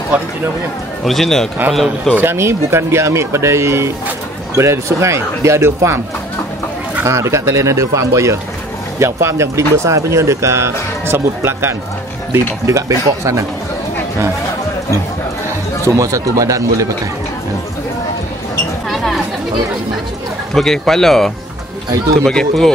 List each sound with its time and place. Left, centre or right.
1.0 s speech: centre
2.1 s speech: right
7.1 s speech: right
12.6 s speech: right
15.8 s a man's voice: right
18.9 s chatter: centre
20.5 s speech: centre